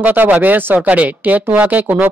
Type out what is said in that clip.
গতভাৱে চৰকাৰে টেট নোহোৱাকৈ কোনো।